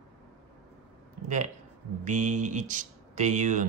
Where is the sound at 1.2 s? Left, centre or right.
Right.